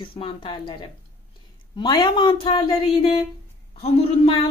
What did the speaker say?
Küf mantarları. Maya mantarları yine hamurun.